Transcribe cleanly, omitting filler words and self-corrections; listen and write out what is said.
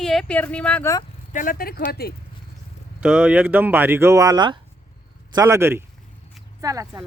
आहे पेरणी माग, त्याला तरी खत आहे. तर एकदम भारी गहू आला. चला घरी. चला चला.